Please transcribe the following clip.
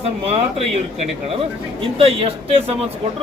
ಮಾತ್ರ ಇವ್ರ ಕಣಿ ಕಾಣೋದು. ಇಂಥ ಎಷ್ಟೇ ಸಮನ್ಸ್ ಕೊಟ್ಟರು.